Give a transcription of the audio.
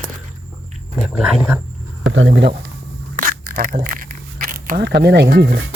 แบบหลายนะครับ ตอนนี้พี่น้อง หากันเลย ป๊าด ครับ ในไหนก็มีเลย